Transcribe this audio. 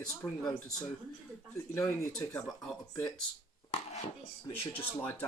It's spring loaded, so you only need to take out a bit, and it should just slide down.